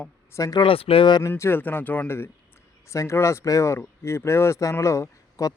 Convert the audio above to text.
Shankar Vilas flyover నుంచి వెళ్తున్నాం చూడండి. ఇది శంకరవిలాస్ ఫ్లైఓవర్. ఈ ఫ్లైఓవర్ స్థానంలో కొత్త